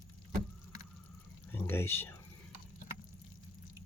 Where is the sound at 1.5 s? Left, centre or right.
Centre.